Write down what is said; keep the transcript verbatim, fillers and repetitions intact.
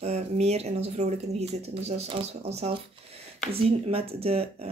uh, meer in onze vrouwelijke energie zitten. Dus als, als we onszelf zien met de